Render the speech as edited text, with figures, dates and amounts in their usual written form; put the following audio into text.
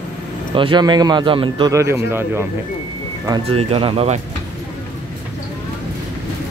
我希望每个马咱们多多点我们大家片，啊，自己讲了，拜拜。